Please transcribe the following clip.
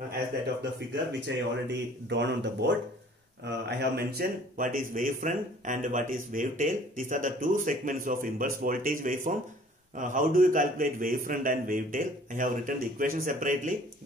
As that of the figure which I already drawn on the board. I have mentioned what is wavefront and what is wavetail. These are the two segments of impulse voltage waveform. How do you calculate wavefront and wavetail? I have written the equation separately.